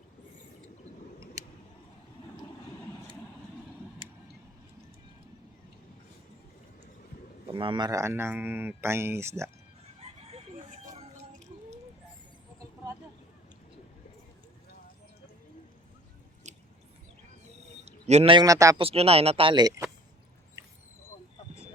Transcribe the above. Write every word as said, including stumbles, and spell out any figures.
Pamamaraan ng pangingisda. Yun na yung natapos nyo na, eh, natali.